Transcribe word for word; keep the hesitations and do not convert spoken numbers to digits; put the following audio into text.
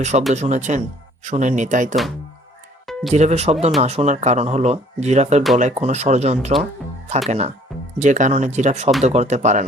শব্দ শুনেছেন? শুনেননি, তাই তো? জিরাফের শব্দ না শোনার কারণ হলো জিরাফের গলায় কোনো স্বরযন্ত্র থাকে না, যে কারণে জিরাফ শব্দ করতে পারে না।